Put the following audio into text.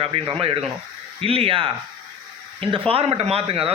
அப்படின்ற மாதிரி எடுக்கணும். இல்லையா இந்த ஃபார்மெட்டை மாற்றுங்க. அதாவது.